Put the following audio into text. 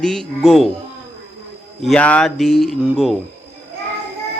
Go, Yadingo.